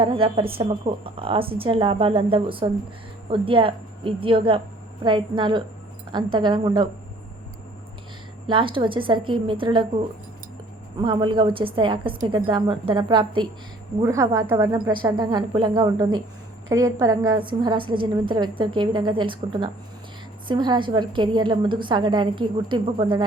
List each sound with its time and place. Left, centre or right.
0.0 s a woman's voice: right
8.4 s a woman's voice: right
11.0 s a woman's voice: centre